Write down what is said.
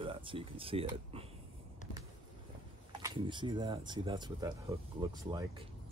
That so you can see it. Can you see that? See, that's what that hook looks like.